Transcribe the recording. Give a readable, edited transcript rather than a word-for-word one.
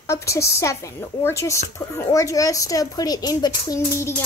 Up to 7, or just put it in between medium.